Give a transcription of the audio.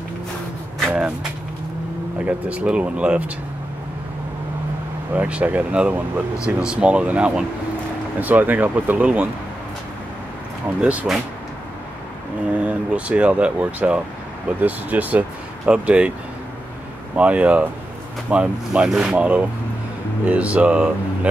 And I got this little one left. Well, actually, I got another one, but it's even smaller than that one. And so I think I'll put the little one on this one, and we'll see how that works out. But this is just an update. My new motto is